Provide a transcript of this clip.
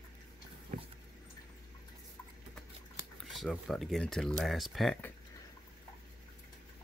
So about to get into the last pack.